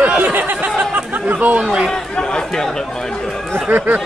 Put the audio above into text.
If only. Yeah, I can't let mine go. So.